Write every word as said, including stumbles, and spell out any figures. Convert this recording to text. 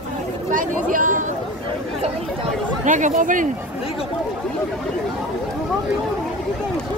Bye, New Zealand. Raghav, over.